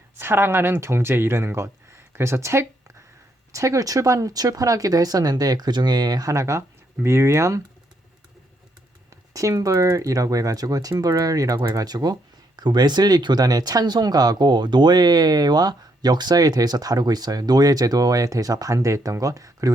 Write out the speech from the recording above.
사랑하는 경지에 이르는 것. 그래서 책을 출판하기도 했었는데 그 중에 하나가 미리암 팀블이라고 해가지고 그 웨슬리 교단의 찬송가하고 노예와 역사에 대해서 다루고 있어요. 노예 제도에 대해서 반대했던 것. 그리고